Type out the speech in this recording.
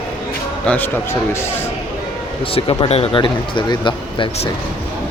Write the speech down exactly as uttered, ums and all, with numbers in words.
Non stop service. ಸಿಕ್ಕಾಪಟ್ಟೆ ಗಾಡಿ ನಿಂತಿದ್ದಾವೆ. ಇದ್ದ ಬ್ಯಾಕ್ ಸೈಡ್.